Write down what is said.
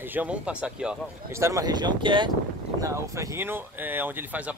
Região, vamos passar aqui, ó. A gente está numa região que é o Ferrino, é onde ele faz a